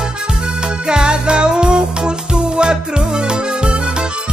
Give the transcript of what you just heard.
Cada um com sua cruz.